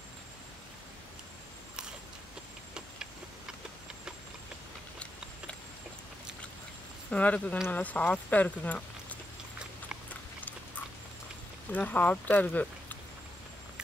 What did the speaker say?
நல்லா இருக்குங்க, நல்லா சாஃப்டாக இருக்குங்க, நல்லா சாஃப்டாக இருக்குது.